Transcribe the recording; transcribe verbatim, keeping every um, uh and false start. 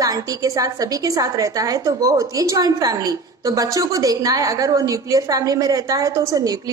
Aunty के साथ, सभी के साथ रहता है, तो वो होती है जॉइंट फैमिली। तो बच्चों को देखना है, अगर वो न्यूक्लियर फैमिली में रहता है तो उसे न्यूक्लियर।